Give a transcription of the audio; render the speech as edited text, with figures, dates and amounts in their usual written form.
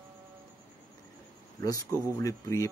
Lorsque vous voulez prier.